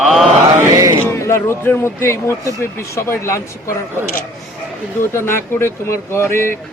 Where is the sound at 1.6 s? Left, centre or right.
Left.